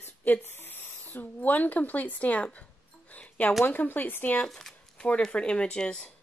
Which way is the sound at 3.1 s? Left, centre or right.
Left.